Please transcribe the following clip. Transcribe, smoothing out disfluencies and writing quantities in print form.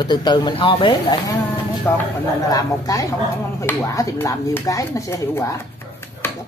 Từ từ mình o bế lại ha mấy con, mình làm một cái không hiệu quả thì mình làm nhiều cái nó sẽ hiệu quả.